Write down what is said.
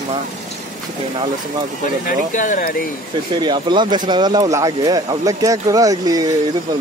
4 வருஷமா குப்பை கொட்டுறோம். சரி சரி, அப்படிலாம் பேசினாதான் லாகு. அப்படிலாம் கேட்க கூட அதுக்கு இது.